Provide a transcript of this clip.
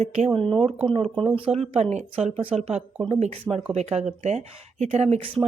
ಅದಕ್ಕೆ ಒಂದು ನೋಡ್ಕೊಂಡು ನೋಡಿಕೊಂಡು ಸ್ವಲ್ಪ ಸ್ವಲ್ಪ ಸ್ವಲ್ಪ ಹಾಕ್ಕೊಂಡು ಮಿಕ್ಸ್ ಮಾಡ್ಕೋಬೇಕಾಗುತ್ತೆ. ಈ ಥರ ಮಿಕ್ಸ್.